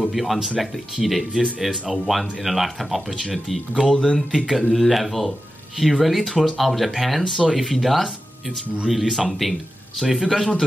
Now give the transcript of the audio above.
Will be on selected key dates. This is a once in a lifetime opportunity. Golden ticket level. He rarely tours out of Japan, so if he does, it's really something. So if you guys want to